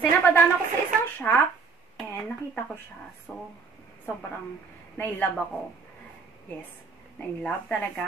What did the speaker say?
Kasi napadaan ako sa isang shop and nakita ko siya. So, sobrang na-inlove ako. Yes, na-inlove talaga.